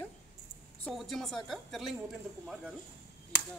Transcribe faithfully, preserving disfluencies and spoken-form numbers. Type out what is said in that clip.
So ఉద్యమ శాఖ తిర్లింగ్ ఉపేంద్ర కుమార్ గారు.